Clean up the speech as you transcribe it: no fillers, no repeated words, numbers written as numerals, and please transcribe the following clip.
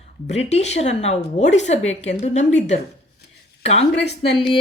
ಬ್ರಿಟಿಷರನ್ನು ಓಡಿಸಬೇಕೆಂದು ನಂಬಿದ್ದರು. ಕಾಂಗ್ರೆಸ್ನಲ್ಲಿಯೇ.